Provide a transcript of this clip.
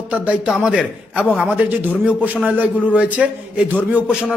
দায়িত্ব আমাদের এবং আমাদের যে ধর্মীয় উপাসনালয়গুলো রয়েছে, এই ধর্মীয় উপাসনা।